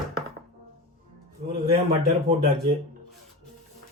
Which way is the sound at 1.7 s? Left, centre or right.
Right.